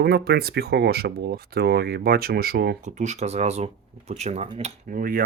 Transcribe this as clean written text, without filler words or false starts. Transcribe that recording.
Вона, в принципі, хороша була в теорії. Бачимо, що котушка зразу починає. Ну я.